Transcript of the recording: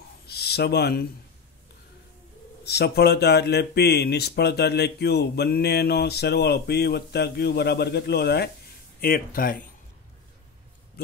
સંબંધ: સફળતા એટલે પી, નિષ્ફળતા એટલે ક્યુ, બંનેનો સરવાળો પી વત્તા ક્યુ બરાબર કેટલો થાય? 1 થાય.